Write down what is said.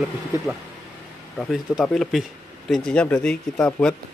Lebih sedikit lah. Lebih itu, tapi lebih rincinya berarti kita buat.